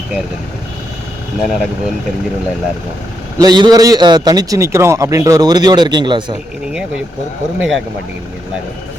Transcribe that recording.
தேர்தலுக்கு என்ன நடக்க போகுதுன்னு தெரிஞ்சிடும்ல எல்லாருக்கும். இல்லை, இதுவரை தனிச்சு நிற்கிறோம் அப்படின்ற ஒரு உறுதியோடு இருக்கீங்களா சார்? நீங்கள் கொஞ்சம் பொறுமை காக்க மாட்டேங்கிறீங்க எல்லாரும்.